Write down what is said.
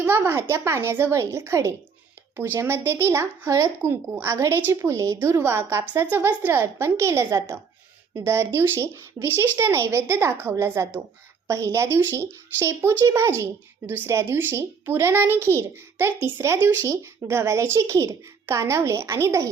किंवा वाहत्या पाण्याजवळील खडे. पूजेमध्ये तिला हळद कुंकू, आघाड्याची फुले, दुर्वा, कापसाचं वस्त्र अर्पण केलं जातं. दर दिवशी विशिष्ट नैवेद्य दाखवला जातो. पहिल्या दिवशी शेपूची भाजी, दुसऱ्या दिवशी पुरण आणि खीर, तर तिसऱ्या दिवशी गव्हाची खीर, कानवले आणि दही.